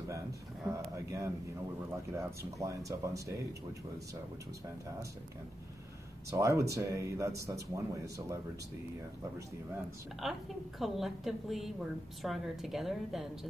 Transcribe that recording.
Event. Again, you know, we were lucky to have some clients up on stage, which was fantastic. And so I would say that's one way, is to leverage the events. I think collectively we're stronger together than just